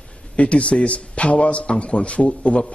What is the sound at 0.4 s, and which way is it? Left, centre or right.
A man's voice, left.